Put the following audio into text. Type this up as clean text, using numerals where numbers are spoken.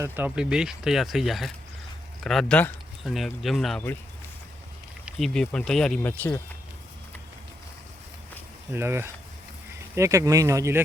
તો આપણી બે તૈયાર થઈ જશે, રાધા અને જમના આપણી, એ બે પણ તૈયારીમાં જ છે. એટલે હવે એક એક મહિનો હજી.